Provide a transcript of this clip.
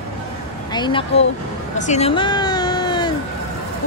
Ay nako, kasi naman.